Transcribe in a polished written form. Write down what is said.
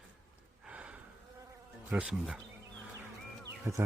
그렇습니다. 하여튼.